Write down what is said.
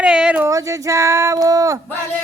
રે રોજ જાવો. ભલે.